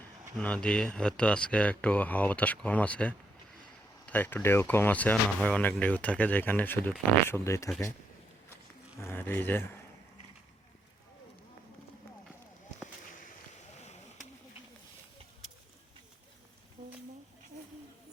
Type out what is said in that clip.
নদী হয়তো আজকে একটু হাওয়া বাতাস কম আছে, তাই একটু ঢেউ কম আছে, না হয় অনেক ঢেউ থাকে যেখানে শুধু পানির শব্দই থাকে। আর এই যে।